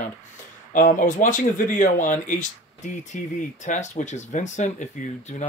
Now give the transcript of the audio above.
I was watching a video on HDTV Test, which is Vincent. If you do not